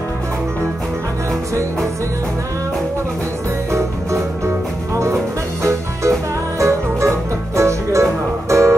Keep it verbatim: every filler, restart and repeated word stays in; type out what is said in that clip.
I got change singing now one of these days. All the medicine I buy and all the doctor she get high.